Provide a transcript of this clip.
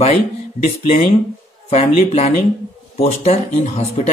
By displaying family planning poster in hospital.